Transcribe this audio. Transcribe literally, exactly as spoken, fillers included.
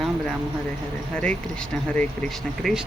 Ram Ram Hare Hare. Hare Krishna Hare Krishna Krishna.